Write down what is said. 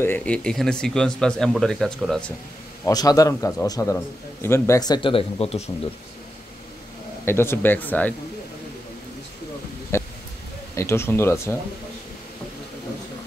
এখানে sequence plus embroidery কাজ করা আছে, অসাধারণ কাজ, অসাধারণ। ইভেন ব্যাক সাইডটা দেখেন কত সুন্দর, এটা হচ্ছে ব্যাক সাইড, এটাও সুন্দর আছে।